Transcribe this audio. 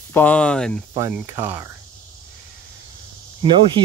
Fun, fun car. No heat.